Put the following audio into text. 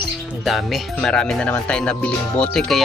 Ang dami. Marami na naman tayo nabiling bote kaya.